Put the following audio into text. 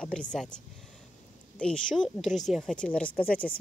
Обрезать. И еще, друзья, хотела рассказать о